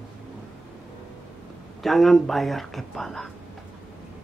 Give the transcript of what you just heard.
Jangan bayar kepala.